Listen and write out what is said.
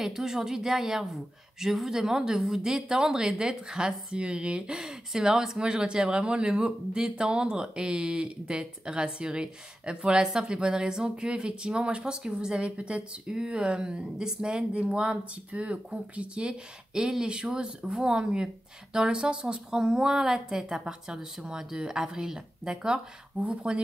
Est aujourd'hui derrière vous. Je vous demande de vous détendre et d'être rassuré. C'est marrant parce que moi je retiens vraiment le mot détendre et d'être rassuré. Pour la simple et bonne raison que effectivement, moi je pense que vous avez peut-être eu des semaines, des mois un petit peu compliqués et les choses vont en mieux. Dans le sens où on se prend moins la tête à partir de ce mois de avril, d'accord? Vous vous prenez